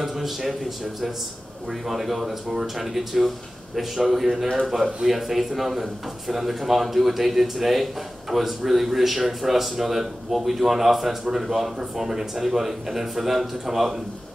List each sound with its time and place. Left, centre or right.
0.0 s a man's voice: centre
1.7 s a man's voice: centre